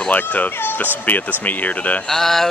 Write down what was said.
Like to just be at this meet here today?